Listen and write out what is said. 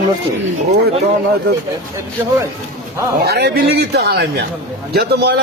আরে বিল্ডিং তো হালাই মিয়া, যত ময়লা।